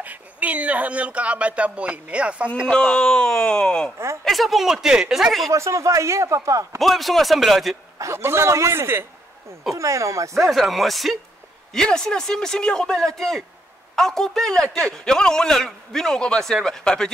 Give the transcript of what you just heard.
Bino nalukaka bato ya boye, mais ya sens te, papa. Non, eza bongo te. Eza Prévention va hier, papa. Boye biso nga asambelaka te. Ozala na mwasi te. Tuna ye na masi. Ngai azala mwasi, ye nasi nasimbisimbi, ya kobela te, akobela te. Yango namoni bino loko basere bapeti.